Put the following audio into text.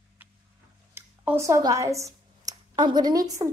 Also, guys, I'm gonna need some